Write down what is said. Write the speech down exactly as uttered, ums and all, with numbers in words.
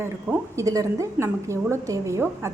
இருக்கும். இதிலிருந்து நமக்கு எவ்வளோ தேவையோ அதை.